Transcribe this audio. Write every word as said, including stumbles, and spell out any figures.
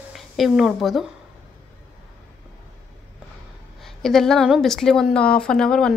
ಈಗ ನೋಡ್ಬೋದು, ಇದೆಲ್ಲ ನಾನು ಬಿಸಿಲಿಗೆ ಒಂದು half an hour one.